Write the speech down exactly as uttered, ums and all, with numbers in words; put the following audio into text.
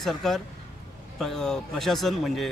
सरकार, प्र- प्रशासन म्हणजे.